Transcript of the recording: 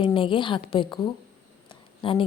ಎಣ್ಣೆಗೆ ಹಾಕಬೇಕು. ನಾನೀಗ.